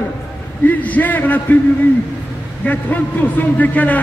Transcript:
Ils gèrent la pénurie. Il y a 30% de décalage.